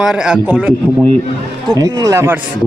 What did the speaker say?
আমার সময় cooking lovers.